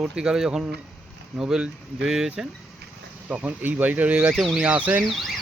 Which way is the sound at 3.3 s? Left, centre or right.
Right.